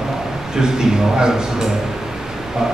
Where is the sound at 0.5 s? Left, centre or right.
Centre.